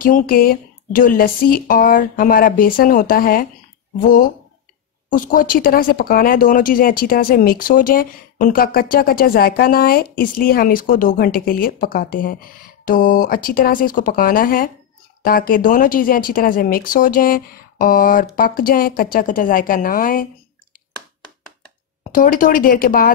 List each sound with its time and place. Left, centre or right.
0.0 s speech: left
5.1 s speech: left
22.1 s speech: left